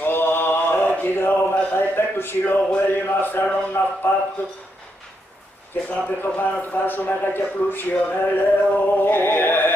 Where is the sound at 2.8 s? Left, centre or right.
Left.